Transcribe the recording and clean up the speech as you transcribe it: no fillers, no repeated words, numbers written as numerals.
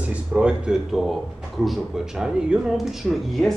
Se isprojektuje to kružno pojačanje i ono obično i jeste.